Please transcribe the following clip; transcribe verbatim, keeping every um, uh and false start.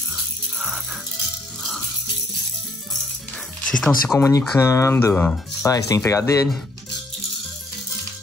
Vocês estão se comunicando. Ah, você tem que pegar dele.